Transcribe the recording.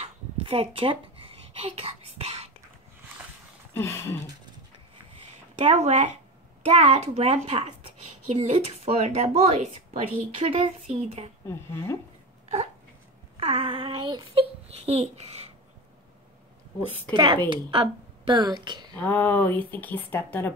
Said Chip. Here comes Dad. Dad went past. He looked for the boys, but he couldn't see them. I think he What could it be? stepped a bug. Oh, you think he stepped on a